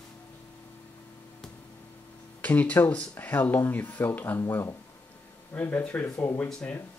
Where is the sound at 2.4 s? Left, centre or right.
Centre.